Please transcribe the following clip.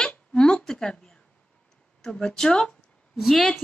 मुक्त कर दिया। तो बच्चों, ये थी।